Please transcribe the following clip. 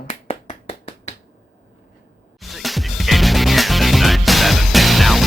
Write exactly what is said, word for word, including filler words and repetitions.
Sixty, K P N nine seven, and now.